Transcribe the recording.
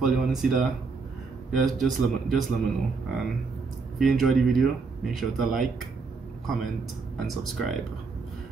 You want to see that, just let me know. And if you enjoyed the video, make sure to like, comment, and subscribe.